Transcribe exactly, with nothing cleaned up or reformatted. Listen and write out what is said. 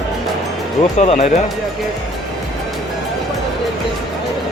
রূপসাদা না এটা?